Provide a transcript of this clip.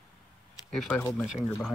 If I hold my finger behind.